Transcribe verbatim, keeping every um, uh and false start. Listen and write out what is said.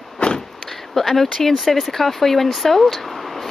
We'll M O T and service the car for you when it's sold.